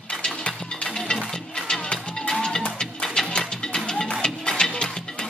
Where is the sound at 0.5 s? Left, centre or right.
Centre.